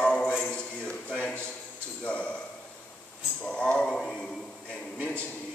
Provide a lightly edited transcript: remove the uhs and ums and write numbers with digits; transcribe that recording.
Always give thanks to God for all of you and mention you.